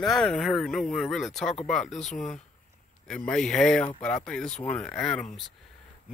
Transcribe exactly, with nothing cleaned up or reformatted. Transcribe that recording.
I haven't heard no one really talk about this one. It may have, but I think this is one of Adam's.